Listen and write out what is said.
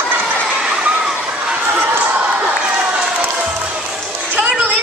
Total.